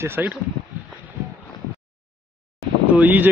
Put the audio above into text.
Side. ତ ଇ।